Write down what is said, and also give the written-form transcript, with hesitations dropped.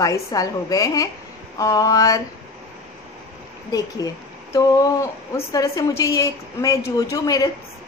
22 साल हो गए हैं। और देखिए तो उस तरह से मुझे ये, मैं जो जो मेरे